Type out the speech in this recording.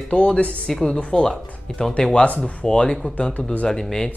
Todo esse ciclo do folato. Então tem o ácido fólico, tanto dos alimentos